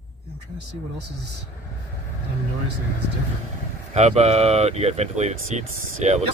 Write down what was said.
I'm trying to see what else is I'm noticing that's different. How about you got ventilated seats? Yeah, it looks